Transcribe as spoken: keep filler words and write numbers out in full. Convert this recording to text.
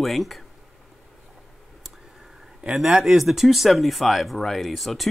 Ink. And that is the two seventy-five variety. So two.